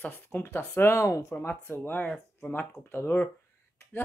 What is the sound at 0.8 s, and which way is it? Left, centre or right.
Speech, left.